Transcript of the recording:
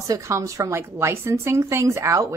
Also comes from like licensing things out.